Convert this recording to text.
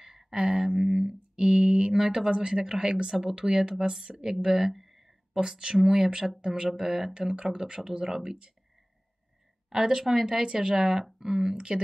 I to Was właśnie tak trochę jakby sabotuje, to Was jakby powstrzymuje przed tym, żeby ten krok do przodu zrobić. Ale też pamiętajcie, że kiedy